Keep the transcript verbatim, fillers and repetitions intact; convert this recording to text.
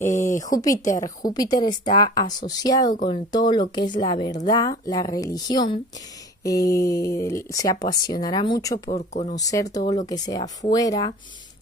Eh, Júpiter, Júpiter está asociado con todo lo que es la verdad, la religión. Eh, se apasionará mucho por conocer todo lo que sea afuera.